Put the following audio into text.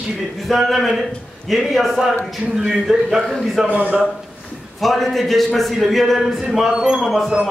Gibi düzenlemenin yeni yasa yükümlülüğünde yakın bir zamanda faaliyete geçmesiyle üyelerimizin mağdur olmaması.